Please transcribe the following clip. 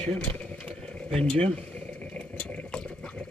Będzie.